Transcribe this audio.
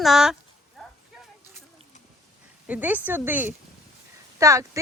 На. Іди сюди. Так, ти.